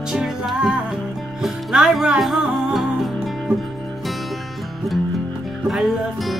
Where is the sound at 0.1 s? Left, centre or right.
Centre.